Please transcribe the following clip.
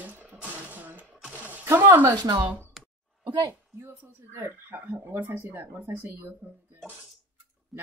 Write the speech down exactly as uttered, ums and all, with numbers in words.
Oh, come on, come on. Come on, Marshmallow! Okay, U F Os are good. How, how, what if I say that? What if I say U F Os are good?